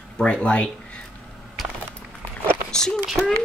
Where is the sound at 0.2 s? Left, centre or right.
Left.